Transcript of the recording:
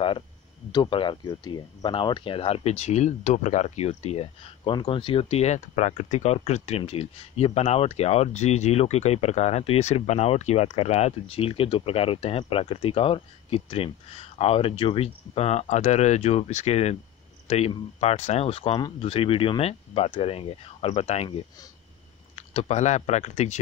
दो प्रकार की होती है। बनावट के आधार पर झील दो प्रकार की होती है। कौन कौन सी होती है? तो प्राकृतिक और कृत्रिम झील। ये बनावट के और झीलों के कई प्रकार हैं, तो ये सिर्फ बनावट की बात कर रहा है। तो झील के दो प्रकार होते हैं, प्राकृतिक और कृत्रिम। और जो भी अदर जो इसके पार्ट्स हैं उसको हम दूसरी वीडियो में बात करेंगे और बताएंगे। तो पहला है प्राकृतिक झील।